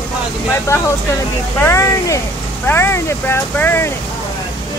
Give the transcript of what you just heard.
My butthole's gonna be burning. Burn it, bro. Burn it.